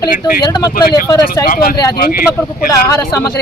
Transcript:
ಇತ್ತು, ಎರಡು ಮಕ್ಕಳಲ್ಲಿ FRS ಆಯಿತು ಅಂದ್ರೆ ಅದು ಎಂಟು ಮಕ್ಕಳಿಗೂ ಕೂಡ ಆಹಾರ ಸಾಮಗ್ರಿ.